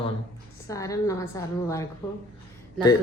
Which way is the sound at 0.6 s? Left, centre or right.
Centre.